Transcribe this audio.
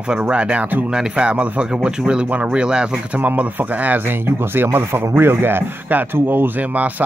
For the ride down 295, motherfucker, what you really want to realize, look into my motherfucking eyes and you gonna see a motherfucking real guy. Got two O's in my